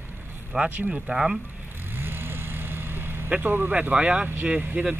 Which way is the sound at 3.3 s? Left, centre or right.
Right.